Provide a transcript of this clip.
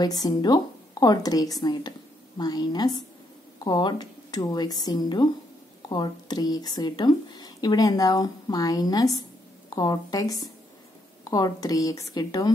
X into cot 3x എന്ന് കിട്ടും. Minus cot 2x into cot 3x കിട്ടും. ഇവിടെ എന്താവും? Minus cot x cot 3x കിട്ടും.